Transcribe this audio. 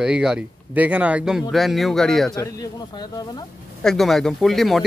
এই গাড়ি দেখে না, একদম ব্র্যান্ড নিউ গাড়ি আছে। গাড়ি নিয়ে কোনো সাজাতে হবে না। একদম একদম ফুললি।